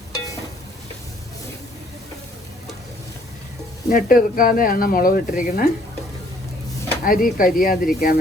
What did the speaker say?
ഞെട്ടിറുക്കാതെയാണ് മുളക് ഇട്ടിരിക്കുന്നത്, അരി കരിയാതിരിക്കാൻ.